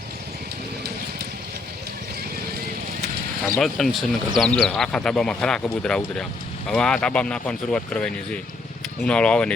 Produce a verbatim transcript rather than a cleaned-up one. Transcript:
આ બળતણ છે ને તો આમ જો આખા ધાબામાં ખરા કબૂતરા ઉતરે આમ. હવે આ ધાબામાં નાખવાની શરૂઆત કરવાની છે, ઉનાળો આવે ને.